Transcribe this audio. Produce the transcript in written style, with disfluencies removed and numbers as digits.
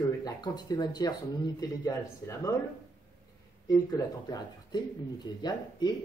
Que la quantité de matière, son unité légale, c'est la mole, et que la température T, l'unité légale, est